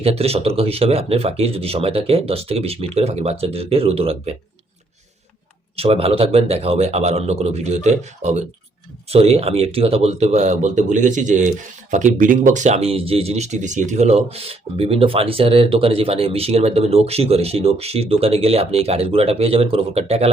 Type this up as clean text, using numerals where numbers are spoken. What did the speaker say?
এক্ষেত্রে সতর্ক হিসাবে আপনার পাখির যদি সময় থাকে 10 থেকে 20 মিনিট করে পাখির বাচ্চাদেরকে রোদও রাখবেন। সবাই ভালো থাকবেন, দেখা হবে আবার অন্য কোনো ভিডিওতে। সরি, আমি একটি কথা বলতে বলতে ভুলে গেছি যে পাখির ব্রিডিং বক্সে আমি যে জিনিসটি দিছি এটি হলো বিভিন্ন ফার্নিচারের দোকানে যে মিশিংয়ের মাধ্যমে নকশি করে, সেই নকশির দোকানে গেলে আপনি এই কাঠের গুঁড়াটা পেয়ে যাবেন, কোনো প্রকার টাকা।